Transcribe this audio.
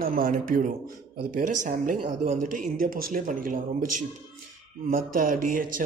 நம்ம அனுப்பிவிடுவோம். அது பேர் சாம்பிளிங். அது வந்துட்டு இந்தியா போஸ்ட்லேயே பண்ணிக்கலாம், ரொம்ப சீப். மற்ற DHL.